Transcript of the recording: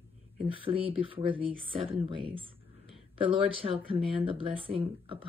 and flee before thee seven ways. The Lord shall command a blessing upon